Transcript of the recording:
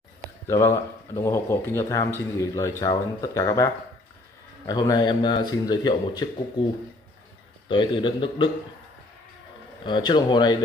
Dạ vâng ạ, đồng hồ cổ King Time xin gửi lời chào đến tất cả các bác. Ngày hôm nay em xin giới thiệu một chiếc Cuckoo tới từ đất nước Đức. Chiếc đồng hồ này.